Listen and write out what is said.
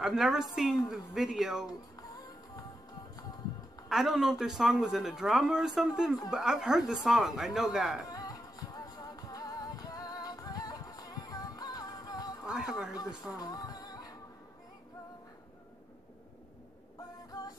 I've never seen the video. I don't know if their song was in a drama or something, but I've heard the song. I know that. Why have I heard the song?